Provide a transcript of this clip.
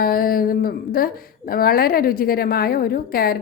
ഇത് വളരെ രുചികരമായ ഒരു ക്യാരറ്റ്.